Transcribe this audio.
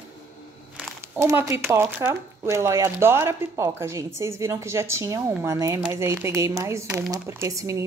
Uma pipoca. O Eloy adora pipoca, gente. Vocês viram que já tinha uma, né? Mas aí peguei mais uma, porque esse menino